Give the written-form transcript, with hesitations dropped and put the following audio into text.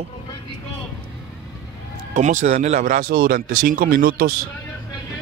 Cómo se dan el abrazo durante 5 minutos.